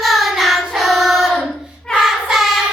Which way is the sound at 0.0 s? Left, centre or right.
Centre.